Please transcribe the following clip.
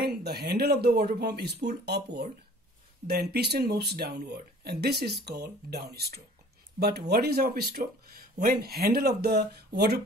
When the handle of the water pump is pulled upward, then piston moves downward, and this is called downstroke. But what is upstroke? When handle of the water